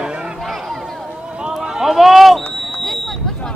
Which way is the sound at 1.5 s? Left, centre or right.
Centre.